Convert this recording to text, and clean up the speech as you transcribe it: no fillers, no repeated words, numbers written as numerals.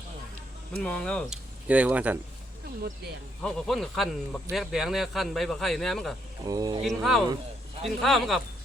มันมองแล้ว จะได้ว่าซั่น ทั้งหมดแดง เขาก็คนกับขั้นบักแดงแดงเนี่ยขั้นใบบักไข่เนี่ยมันก็ โอ้ กินข้าว กินข้าวมันกับ